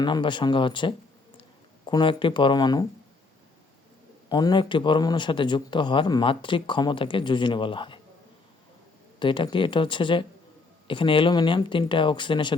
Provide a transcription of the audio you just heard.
Number সংজ্ঞা হচ্ছে কোনো একটি পরমাণু অন্য একটি পরমাণুর সাথে যুক্ত হওয়ার মাত্রিক ক্ষমতাকে যোজনী বলা হয়। তো এটা কি? এটা হচ্ছে যে এখানে অ্যালুমিনিয়াম তিনটা অক্সিজেনের সাথে।